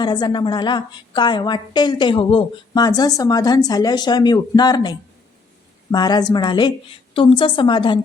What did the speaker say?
महाराजांना म्हणाला, काय वाटेल ते होवो, माझं समाधान झाल्याशिवाय मी उठणार नाही. महाराज म्हणाले, तुमचं समाधान.